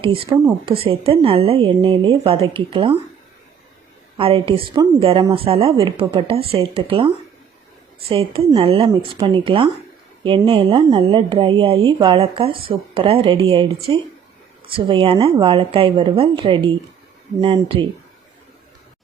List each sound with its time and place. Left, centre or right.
0.0 s speech: right
4.2 s speech: right
8.1 s speech: right